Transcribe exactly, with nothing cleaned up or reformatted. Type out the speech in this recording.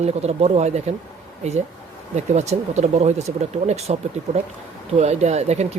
কতটা বড় হয় দেখেন, এই যে দেখতে পাচ্ছেন কতটা বড় হইতেছে প্রোডাক্ট, অনেক সফট একটি প্রোডাক্ট। তো এটা দেখেন কি।